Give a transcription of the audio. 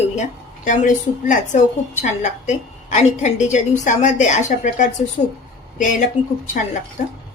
घेऊया, त्यामुळे सूपला चव खूप छान लागते आणि थंडीच्या दिवसामध्ये अशा प्रकारचं सूप प्यायला पण खूप छान लागतं.